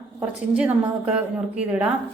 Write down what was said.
കുറച്ച് ഇഞ്ചി നമുക്ക് നുറുക്കിയതിടാം.